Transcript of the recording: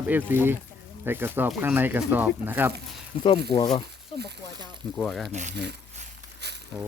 เอฟซี ใส่กระสอบ ข้างในกระสอบนะครับ ส้มกั๋วก็ ส้มบ่กั๋วเจ้า กั๋วก็ไหนนี่ โอ้